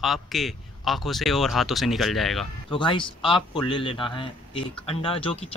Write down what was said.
आपके आंखों से और हाथों से निकल जाएगा। तो गाइस आपको ले लेना है एक अंडा जो कि।